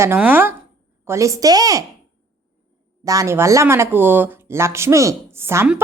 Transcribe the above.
కొలిస్తే దానివల్ల మనకు లక్ష్మి సంపద.